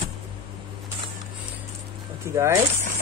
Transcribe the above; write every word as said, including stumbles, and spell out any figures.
Okay guys.